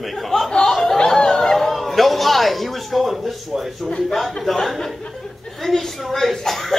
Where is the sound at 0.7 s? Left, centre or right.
Centre.